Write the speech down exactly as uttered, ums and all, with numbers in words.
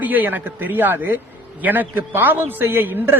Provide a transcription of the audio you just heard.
எனக்கு தெரியாது. எனக்கு பாவம் செய்ய இன்ட்ரெஸ்ட்.